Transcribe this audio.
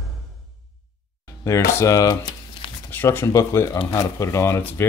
There's a instruction booklet on how to put it on. It's